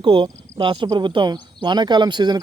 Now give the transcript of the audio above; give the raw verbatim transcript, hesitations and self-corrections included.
రాష్ట్ర ప్రభుత్వం వానాకాలం సీజన్.